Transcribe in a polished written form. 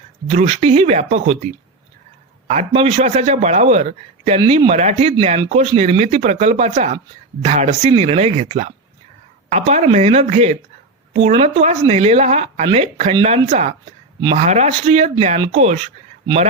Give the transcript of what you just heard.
दृष्टीही व्यापक होती. आत्मविश्वासाच्या बळावर त्यांनी मराठी ज्ञानकोश निर्मिती प्रकल्पाचा धाडसी निर्णय घेतला. अपार मेहनत घेत पूर्णत्वास नेलेला हा अनेक खंडांचा महाराष्ट्रीय ज्ञानकोश.